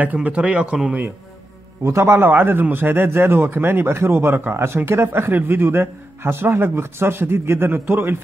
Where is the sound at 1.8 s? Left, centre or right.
Right.